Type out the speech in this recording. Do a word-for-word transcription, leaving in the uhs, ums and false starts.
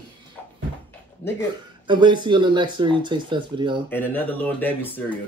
Nigga. And we'll see you in the next cereal taste test video. And another Little Debbie cereal.